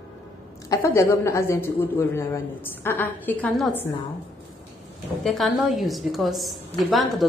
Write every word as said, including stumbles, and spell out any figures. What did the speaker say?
I thought the governor asked them to hold old naira notes. Uh-uh, he cannot now. They cannot use because the bank does.